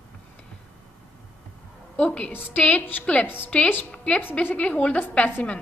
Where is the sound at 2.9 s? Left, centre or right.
Left.